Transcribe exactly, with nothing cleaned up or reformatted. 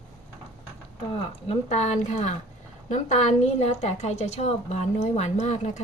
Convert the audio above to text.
ก็น้ำตาลค่ะ น้ำตาลนี้แล้วแต่ใครจะชอบหวานน้อยหวานมากนะคะ